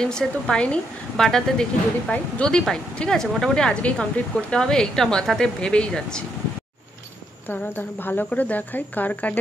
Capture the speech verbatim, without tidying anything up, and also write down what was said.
সে তো পাইনি, বাটাতে দেখি যদি পাই, যদি পাই ঠিক আছে। মোটামুটি আজকেই কমপ্লিট করতে হবে, এইটা মাথাতে ভেবেই যাচ্ছি। তারা তারা ভালো করে দেখাই কার কার্ডে।